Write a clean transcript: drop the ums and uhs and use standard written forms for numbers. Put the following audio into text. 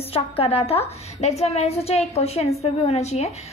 Struck कर रहा था, that's why मैंने सोचा एक क्वेश्चन इस पर भी होना चाहिए।